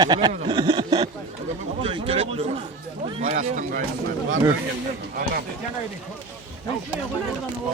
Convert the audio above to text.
Adamı inkar etmiyor. Vay aslan gayrım. Adam.